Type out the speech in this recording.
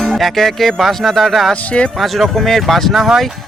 একে একে বাজনাদাররা আসছে, 5 রকমের বাজনা হয়।